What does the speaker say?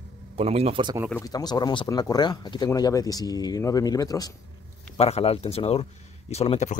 Con la misma fuerza con lo que lo quitamos. Ahora vamos a poner la correa. Aquí tengo una llave de 19 milímetros para jalar el tensionador y solamente aflojar.